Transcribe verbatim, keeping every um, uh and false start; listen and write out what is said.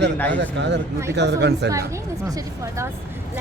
Khader, Khader, U T Khader ಕಾಣಿಸ್ತಾ ಇಲ್ಲ. Inspiring, especially for us.